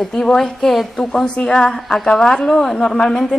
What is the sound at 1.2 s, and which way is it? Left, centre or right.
A woman's voice, left.